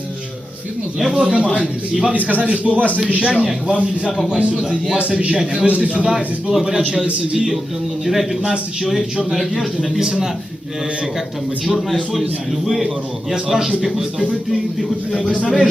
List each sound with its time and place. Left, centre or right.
1.1 s a man's voice: right
6.5 s a man's voice: centre
11.6 s a man's voice: centre
15.1 s speech: left